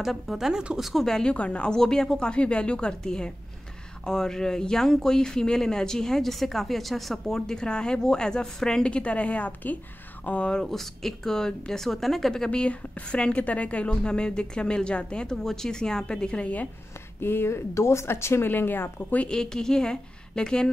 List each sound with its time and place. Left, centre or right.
0.0 s speech: centre
0.5 s speech: centre
0.8 s speech: centre
1.3 s speech: left
1.8 s speech: centre; by 10.5 s left
10.5 s speech: centre
12.4 s speech: left
17.2 s speech: left
18.5 s speech: left
18.9 s a woman's voice: left
19.2 s speech: centre